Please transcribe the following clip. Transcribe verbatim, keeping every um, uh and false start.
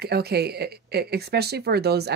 Okay, especially for those.